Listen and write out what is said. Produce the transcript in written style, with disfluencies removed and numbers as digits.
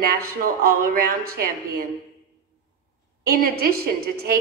National All-Around Champion. In addition to taking